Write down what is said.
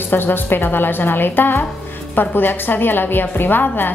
Llistes d'espera de la Generalitat per poder accedir a la via privada.